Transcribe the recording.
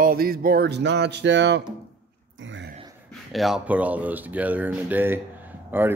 All these boards notched out. Yeah, I'll put all those together in a day. I already